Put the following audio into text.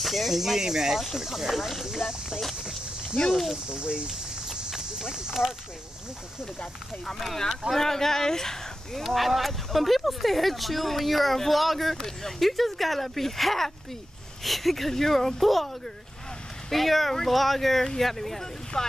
And you didn't even ask for the camera. You just a waste. It's like a car trailer. I could have got to pay. I mean, now, guys, when people stare at you when you're a vlogger, you just got to be happy because you're a vlogger. When you're a vlogger, you got to be happy.